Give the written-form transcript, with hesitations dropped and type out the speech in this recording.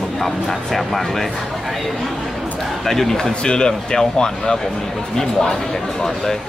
ส้มตำนะแซ่บมากเลย แต่อยู่นี่ขึ้นชื่อเรื่องแจ่วฮ้อนนะครับผม นี่เพิ่นสิมีหม้ออยู่กันตลอดเลย